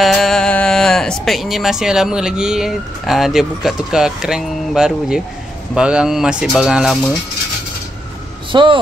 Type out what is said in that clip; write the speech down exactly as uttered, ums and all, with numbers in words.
Uh, spek ini masih lama lagi. Uh, dia buka tukar crank baru je. Barang masih barang lama. So.